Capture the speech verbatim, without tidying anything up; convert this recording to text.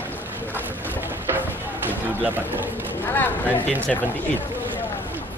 tujuh puluh delapan. nineteen seventy-eight.